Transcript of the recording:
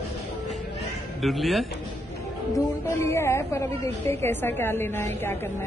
ढूंढ लिया? ढूंढ तो लिया है, पर अभी देखते हैं कैसा क्या लेना है, क्या करना है.